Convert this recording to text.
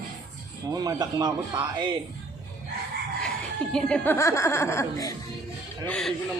Oo, madakma ko tae. Alam ko, hindi ko na.